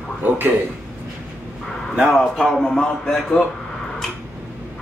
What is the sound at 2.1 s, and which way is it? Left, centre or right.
A man's voice, centre.